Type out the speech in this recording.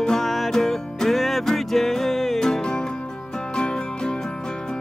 Wider every day.